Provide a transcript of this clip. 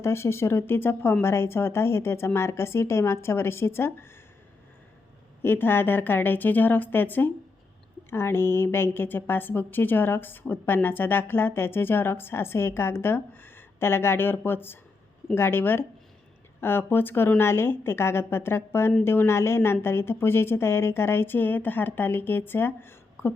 शिष्यवृत्तीचा फॉर्म भरायचा होता. हे त्याचं मार्कशीट आहे मागच्या वर्षीचं. इथं आधार कार्डाचे झेरॉक्स त्याचे आणि बँकेचे पासबुकची झेरॉक्स, उत्पन्नाचा दाखला त्याचे झेरॉक्स, असे हे कागद त्याला गाडीवर पोच करून आले. ते कागदपत्रक पण देऊन आले. नंतर इथं पूजेची तयारी करायची आहे. तर हरतालिकेच्या खूप.